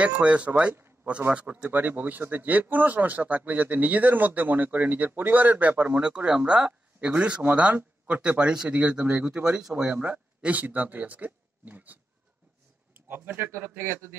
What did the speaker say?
এক হয়ে সবাই বসবাস করতে পারি। ভবিষ্যতে যে কোনো সমস্যা থাকলে যাতে নিজেদের মধ্যে মনে করে, নিজের পরিবারের ব্যাপার মনে করে আমরা এগুলির সমাধান করতে পারি, সেদিকে যাতে আমরা এগোতে পারি, সবাই আমরা এই সিদ্ধান্তই আজকে নিয়েছি। গভর্নমেন্টের তরফ থেকে এতদিন।